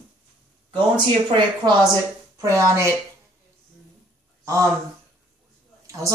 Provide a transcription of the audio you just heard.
Go into your prayer closet, pray on it. I was